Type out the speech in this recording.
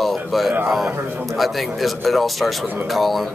But I think it all starts with McCollum.